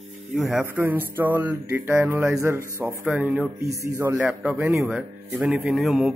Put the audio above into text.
You have to install data analyzer software in your PCs or laptop anywhere, even if in your